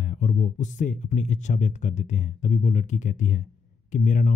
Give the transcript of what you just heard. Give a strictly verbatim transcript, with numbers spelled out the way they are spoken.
और वो उससे अपनी इच्छा व्यक्त कर देते हैं। तभी वो लड़की कहती है कि मेरा नाम।